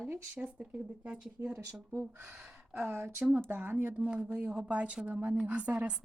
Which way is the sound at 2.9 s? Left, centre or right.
Right.